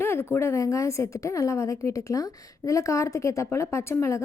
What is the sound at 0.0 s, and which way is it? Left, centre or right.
A woman's voice, left.